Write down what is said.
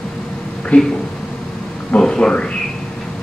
People will flourish.